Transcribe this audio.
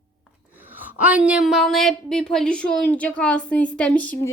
Annem bana hep bir peluş oyuncak alsın istemişimdir.